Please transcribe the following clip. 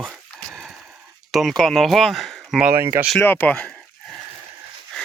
Тонка нога, маленька шляпа.